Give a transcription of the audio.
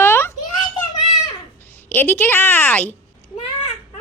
এদিকে আয়।